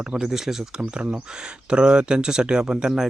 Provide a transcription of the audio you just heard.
मध्ये दिसले शेतकरी मित्रांनो, तर त्यांच्यासाठी आपण त्यांना.